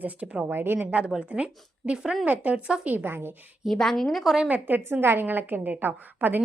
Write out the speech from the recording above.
Just provide ചെയ്യുന്നുണ്ട്. അതുപോലെ തന്നെ different methods of e banking. E ബാങ്കിങ്ങിന് കുറേ മെത്തേഡ്സും കാര്യങ്ങളൊക്കെ ഉണ്ട് കേട്ടോ. അപ്പം അതിന്.